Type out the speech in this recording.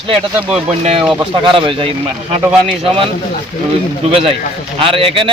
এটাতে বন্যায় অবস্থা খারাপ হয়ে যায়, হাঁটু পানি সমান ডুবে যায়। আর এখানে।